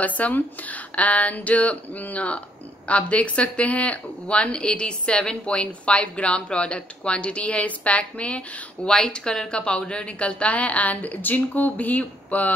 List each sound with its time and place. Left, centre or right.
0.0 s speech: left